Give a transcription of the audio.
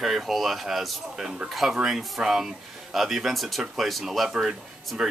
Carijola has been recovering from the events that took place in the Leopard. Some very